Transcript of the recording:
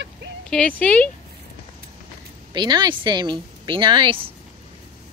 Kissy? Be nice, Sammy. Be nice.